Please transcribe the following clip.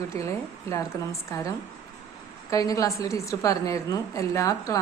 കുട്ടികളെ, എല്ലാവർക്കും നമസ്കാരം. കഴിഞ്ഞ ക്ലാസ്സിൽ ടീച്ചർ പറഞ്ഞായിരുന്നു എല്ലാ